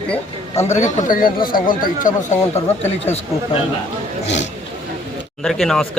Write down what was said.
అందరికీ కృతజ్ఞతలు సంఘం, ఇచ్చాపురం సంఘం తరఫున తెలియజేసుకుంటున్నాను. అందరికీ నమస్కారం.